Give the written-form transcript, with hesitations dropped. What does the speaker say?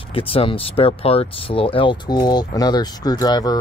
Get some spare parts, a little L tool, another screwdriver.